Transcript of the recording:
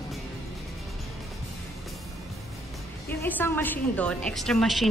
Yung isang machine doon, extra machine.